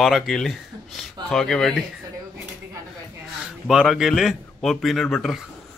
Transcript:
12 केले खा के बैठी, 12 केले और पीनट बटर।